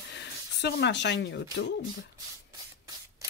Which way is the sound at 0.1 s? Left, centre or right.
Left.